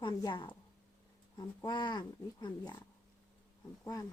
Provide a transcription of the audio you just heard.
ความยาว ความกว้างนี่ความยาว ความกว้าง